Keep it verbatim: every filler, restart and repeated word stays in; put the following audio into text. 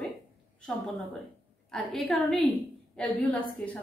সম্পন্ন করে। আর এই কারণেই অ্যালভিওলাসকে।